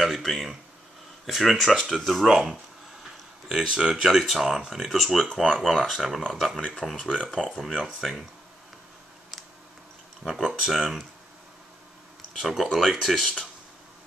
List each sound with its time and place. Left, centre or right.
0.0 s speech: centre
2.2 s speech: centre
6.6 s speech: centre
7.6 s speech: centre
8.0 s speech: centre
10.2 s speech: centre
10.7 s speech: centre
12.4 s speech: centre